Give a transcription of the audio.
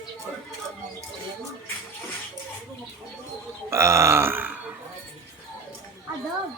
Ah. A dog.